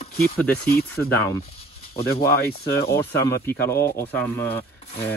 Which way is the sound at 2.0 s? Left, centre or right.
Centre.